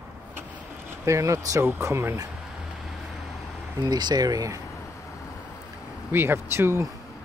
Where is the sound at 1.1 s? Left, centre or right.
Right.